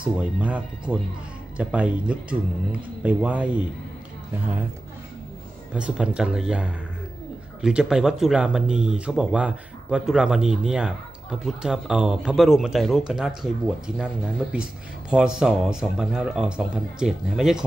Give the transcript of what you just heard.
สวยมากทุกคนจะไปนึกถึงไปไหว้ นะฮะ พระสุพรรณกัลยา หรือจะไปวัดจุฬามณีเขาบอกว่าวัดจุฬามณีเนี่ยพระพุทธพระบรมไตรโลกนาถเคยบวชที่นั่นนะเมื่อปีพ.ศ. 2500 2007นะไม่ใช่